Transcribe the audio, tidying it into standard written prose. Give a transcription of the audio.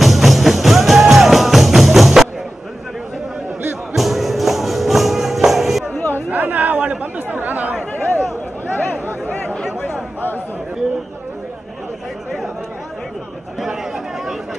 వాళ్ళు పంపిస్తారు.